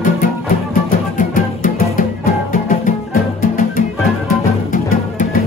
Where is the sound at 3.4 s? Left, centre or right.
Left.